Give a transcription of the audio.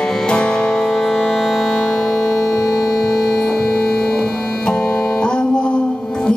I walk.